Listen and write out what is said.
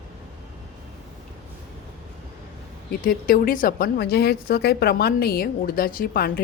इथे तेवढीच आपण, म्हणजे ह्याचं काही प्रमाण नाही आहे, उडदाची पांढरी.